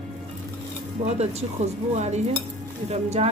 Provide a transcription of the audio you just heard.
बहुत अच्छी खुशबू आ रही है। रमज़ान।